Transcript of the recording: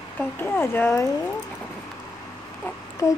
Kaki aja.